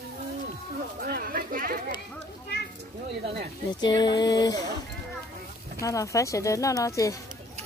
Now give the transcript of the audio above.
Để chứ nó là phải sẽ đến nó chị.